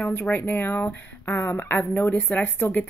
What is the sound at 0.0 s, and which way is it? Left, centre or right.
Speech, left.